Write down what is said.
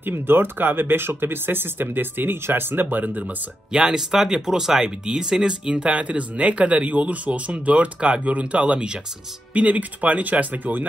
4K ve 5.1 ses sistemi desteğini içerisinde barındırması. Yani Stadia Pro sahibi değilseniz internetiniz ne kadar iyi olursa olsun 4K görüntü alamayacaksınız. Bir nevi kütüphane içerisindeki oyunlar.